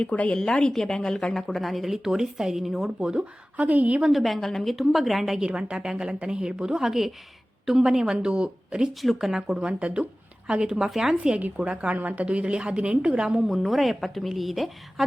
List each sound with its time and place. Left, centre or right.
0.0 s speech: left
0.3 s speech: centre
3.0 s speech: centre
3.6 s a woman's voice: right
4.1 s speech: centre
5.5 s speech: centre
8.9 s speech: centre
9.1 s speech: centre
11.2 s a woman's voice: right
13.5 s speech: centre